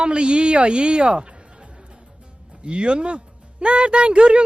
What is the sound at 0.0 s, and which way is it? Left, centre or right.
Speech, right.